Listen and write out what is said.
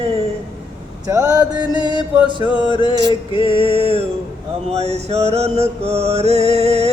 চাঁদনি পশরে কেউ আমায় স্মরণ করে।